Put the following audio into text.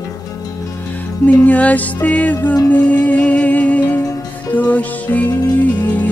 Μια στιγμή φτωχή.